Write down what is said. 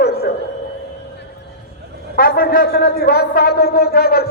वर्ष आपण ज्या क्षणाची वाट पाहत होतो, ज्या वर्ष.